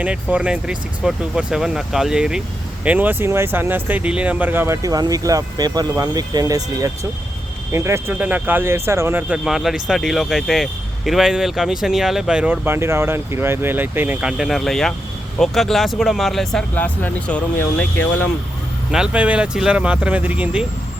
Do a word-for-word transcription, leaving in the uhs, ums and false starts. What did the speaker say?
Nine eight four nine three six four two four seven నాకు call చేయరి. NOC, invoice అన్నీ వస్తాయి. Delhi number కాబట్టి one వీక్లో పేపర్లు, one week ten డేస్లో ఇవ్వచ్చు. ఇంట్రెస్ట్ ఉంటే నాకు కాల్ చేయరు సార్, ఓనర్ తోటి మాట్లాడిస్తా. డీలోకి అయితే ఇరవై ఐదు వేలు కమిషన్ ఇవ్వాలి. బై రోడ్ బండి రావడానికి ఇరవై ఐదు వేలు అయితే నేను కంటైనర్లు అయ్యా. ఒక్క గ్లాస్ కూడా మారలేదు సార్. గ్లాసులన్నీ షోరూమ్ ఉన్నాయి. కేవలం నలభై వేల చిల్లర మాత్రమే తిరిగింది.